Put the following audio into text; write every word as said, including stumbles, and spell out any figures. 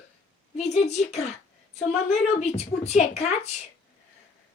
Widzę dzika. Co mamy robić? Uciekać?